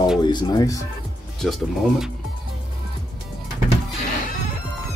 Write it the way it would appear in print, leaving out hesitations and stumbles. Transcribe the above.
Always nice. Just a moment.